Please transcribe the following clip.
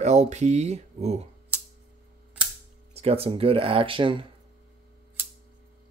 LP. Ooh. It's got some good action.